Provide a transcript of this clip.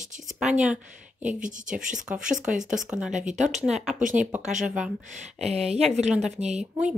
Spania. Jak widzicie, wszystko jest doskonale widoczne, a później pokażę Wam, jak wygląda w niej mój